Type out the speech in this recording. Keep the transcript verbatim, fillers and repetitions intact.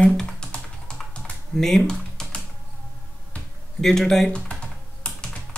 Name, data type.